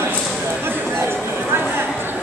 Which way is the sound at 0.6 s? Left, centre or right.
Right.